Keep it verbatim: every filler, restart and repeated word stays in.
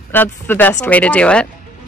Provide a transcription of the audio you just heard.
That's the best way to do it.